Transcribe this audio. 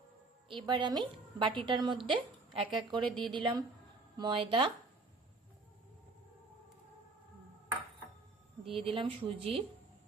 এবার আমি বাটিটার মধ্যে এক এক করে দিয়ে দিলাম ময়দা, দিয়ে দিলাম সুজি।